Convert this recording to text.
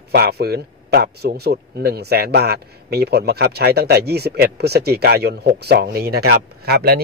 ฝ่าฝืนปรับสูงสุด 100,000 บาท มีผลบังคับใช้ตั้งแต่ 21 พฤศจิกายน 62 นี้นะครับครับและ